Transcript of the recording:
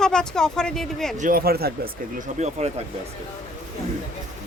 সব আজকে অফারে দিয়ে দিবেন? যে অফারে থাকবে আজকে, এগুলো সবই অফারে থাকবে আজকে।